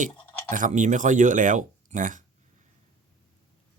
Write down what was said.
นะครับ มีไม่ค่อยเยอะแล้วนะ